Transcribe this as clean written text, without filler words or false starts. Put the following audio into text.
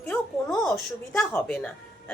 কোনো অসুবিধা হবে না।